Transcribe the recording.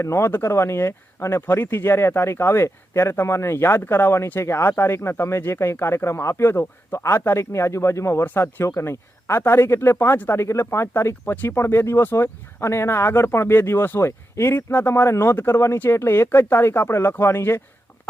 નોંધ કરવાની છે અને ફરીથી જ્યારે આ તારીખ આવે ત્યારે તમારે યાદ કરાવવાની છે કે આ તારીખના તમે જે કંઈ કાર્યક્રમ આપ્યો હતો તો આ તારીખની આજુબાજુમાં વરસાદ થયો કે નહીં. આ તારીખ એટલે 5 તારીખ, એટલે 5 તારીખ પછી પણ 2 દિવસ હોય અને એના આગળ પણ 2 દિવસ હોય, એ રીતના તમારે નોંધ કરવાની છે. એટલે એક જ તારીખ આપણે લખવાની છે.